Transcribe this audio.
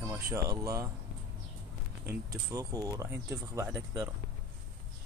ما شاء الله ينتفخ وراح ينتفخ بعد أكثر.